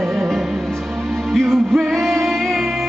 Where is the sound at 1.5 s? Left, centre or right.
Centre.